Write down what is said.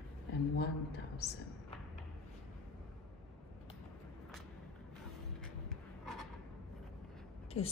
And 1,000.